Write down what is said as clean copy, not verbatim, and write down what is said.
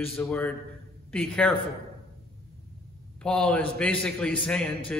Use the word be careful. Paul is basically saying to